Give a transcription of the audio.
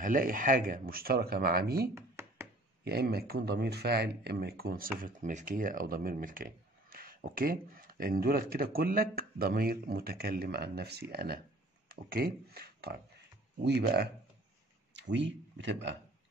هلاقي حاجة مشتركة مع me، يا إما يكون ضمير فاعل، يا إما يكون صفة ملكية أو ضمير ملكية. Okay، لأن دولت كده كلك ضمير متكلم عن نفسي أنا. Okay، طيب we بقى، we بتبقى.